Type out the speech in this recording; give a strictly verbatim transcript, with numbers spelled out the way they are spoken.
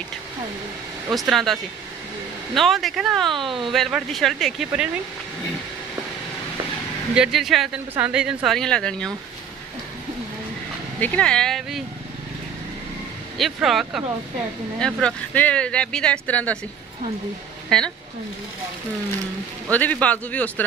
हाँ जी। उस तरह का सी ना। देखा ना, वेलवेट की शर्ट देखी परे नहीं, जेह्ड़ी जेह्ड़ी शैल तैनूं पसंद आई, तैनूं सारियां लै देनियां वा। देखी ना, ए भी ये फ्रॉक आ। फ्रॉक पैटर्न है। ये फ्रॉक रैबी दा इस तरह दा सी। हाँ जी। है ना? हाँ जी। हम्म ओह्दे भी बाजू भी उस तरह।